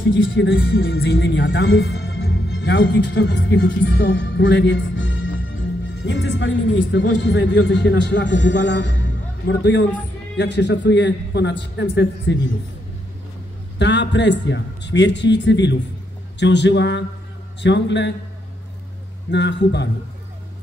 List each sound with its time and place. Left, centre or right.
0.0 s a man's voice: left
13.7 s a man's voice: left
19.3 s a man's voice: left